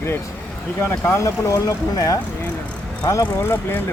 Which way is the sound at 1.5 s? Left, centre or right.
Left.